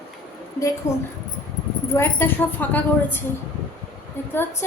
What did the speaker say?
দেখুন ড্রয়ারটা সব ফাঁকা করেছি, দেখতে পাচ্ছেন?